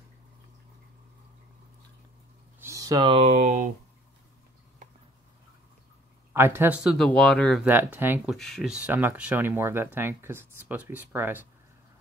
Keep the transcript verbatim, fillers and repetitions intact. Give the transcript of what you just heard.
So I tested the water of that tank, which is, I'm not gonna show any more of that tank 'cause it's supposed to be a surprise.